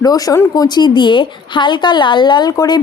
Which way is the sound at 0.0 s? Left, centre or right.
Centre.